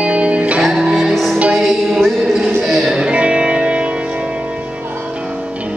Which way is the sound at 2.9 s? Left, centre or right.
Right.